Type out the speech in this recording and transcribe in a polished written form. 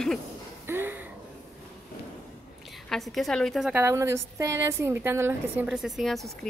Así que saluditos a cada uno de ustedes, invitándolos que siempre se sigan suscribiendo.